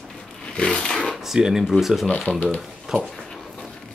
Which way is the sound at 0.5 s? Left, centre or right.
Left.